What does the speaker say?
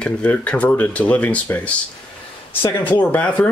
converted to living space. Second floor bathroom.